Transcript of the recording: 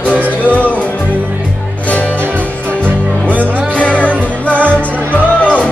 Lost your way. When the candle lights are low.